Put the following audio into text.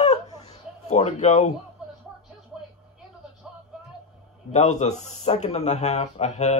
4 to go. That was a second and a half ahead.